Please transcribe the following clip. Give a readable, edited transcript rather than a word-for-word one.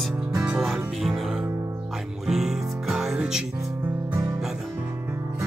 O albină, ai murit că ai răcit. Da, da.